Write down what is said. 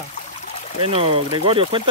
Bueno, Gregorio, cuéntanos.